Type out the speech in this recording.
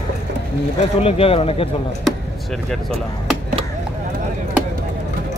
நீங்கள் போய் சொல்லு, கேட்குறேன், நான் கேட்டு சொல்கிறேன். சரி, கேட்டு சொல்லுங்க.